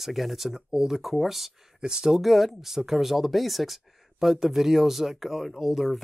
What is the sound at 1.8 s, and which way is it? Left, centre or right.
Speech, centre.